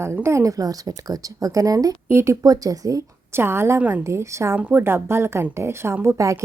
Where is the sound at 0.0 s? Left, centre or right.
Right.